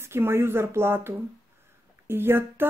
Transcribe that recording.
Мою зарплату. И я